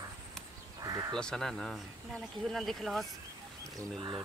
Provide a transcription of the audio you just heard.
देखलस ना ना? ना ना, केहू ना देखलस। उन्हें।